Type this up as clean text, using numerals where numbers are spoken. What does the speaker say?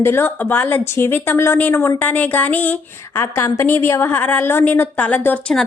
అందులో వాళ్ళ జీవితంలో నేను ఉంటానే గాని ఆ కంపెనీ వ్యవహారాల్లో నేను తలదూర్చను.